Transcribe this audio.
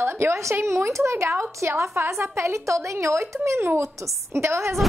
E eu achei muito legal que ela faz a pele toda em 8 minutos. Então eu resolvi